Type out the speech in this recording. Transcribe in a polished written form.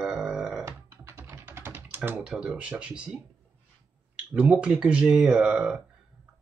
Un moteur de recherche ici. Le mot-clé que j'ai